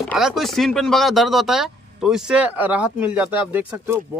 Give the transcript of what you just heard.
अगर कोई scene pen वगैरह दर्द होता है तो इससे राहत मिल जाता है। आप देख सकते हो।